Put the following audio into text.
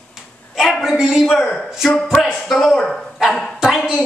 Every believer should praise the Lord and thanking.